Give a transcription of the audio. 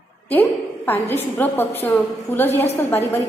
ते पांढरे शुभ्र पक्ष फुलं जी असतात बारीक बारीक.